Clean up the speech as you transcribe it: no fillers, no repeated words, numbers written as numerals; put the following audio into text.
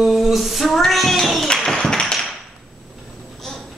3.